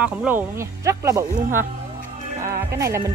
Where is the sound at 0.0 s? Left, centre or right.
Centre.